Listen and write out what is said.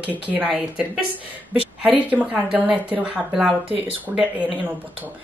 Keenaya tiri bis xiriirkii markaan galnay tiri, waxaa bilaabatay isku dhaceena inuu bato.